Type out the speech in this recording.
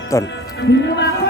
Ton.